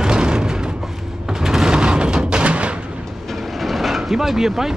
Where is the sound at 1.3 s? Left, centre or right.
Centre; by 2.7 s right.